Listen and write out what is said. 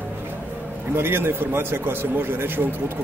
Ima li jedna informacija koja se može reći u ovom trenutku?